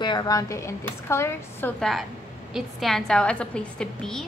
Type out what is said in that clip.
Around it in this color so that it stands out as a place to be.